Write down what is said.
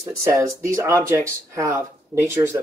That says these objects have natures that